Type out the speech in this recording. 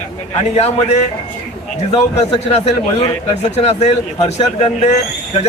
आणि यामध्ये जिजाऊ कन्स्ट्रक्शन असेल, मयूर कन्स्ट्रक्शन असेल, हर्षद गंदे.